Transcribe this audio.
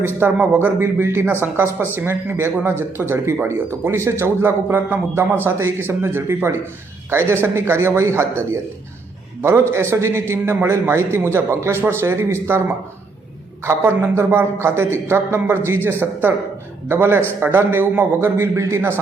વિસ્તારમાં વગર બિલ બિલ્ટીના શંકાસ્પદ સિમેન્ટની બેગોના જથ્થો ઝડપી પાડ્યો હતો. પોલીસે 14 લાખ ઉપરાંતના મુદ્દામાલ સાથે એક ઇસમને ઝડપી પાડી કાયદેસરની કાર્યવાહી હાથ ધરી હતી. ભરૂચ એસઓજીની ટીમને મળેલ માહિતી મુજબ, અંકલેશ્વર શહેરી વિસ્તારમાં ખાપર નંદરબાર ખાતેથી truck number GJ 17 XX 1890માં વગર બિલ બિલ્ટીના.